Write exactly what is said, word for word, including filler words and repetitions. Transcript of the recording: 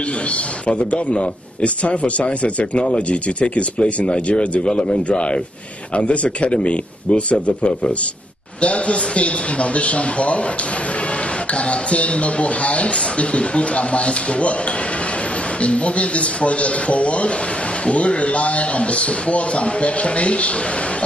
For the governor, it's time for science and technology to take its place in Nigeria's development drive, and this academy will serve the purpose. Delta State Innovation Hub can attain noble heights if we put our minds to work. In moving this project forward, we will rely on the support and patronage.